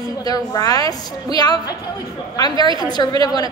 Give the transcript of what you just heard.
The rest, I'm very conservative when it